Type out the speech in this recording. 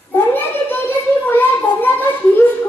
धन्य ती तेजस्वी मुले, धन्य तो शिरीष.